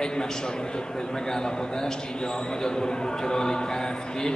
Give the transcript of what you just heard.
Egymással kötött egy megállapodást, így a Magyar Borunk Útja Rally Kft.